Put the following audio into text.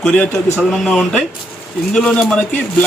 Courier charges అదనంగా ఉంటాయి. ఇందులోనే మనకి.